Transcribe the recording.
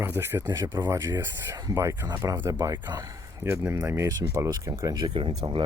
Naprawdę świetnie się prowadzi, jest bajka, naprawdę bajka. Jednym najmniejszym paluszkiem kręci się kierownicą w lewo.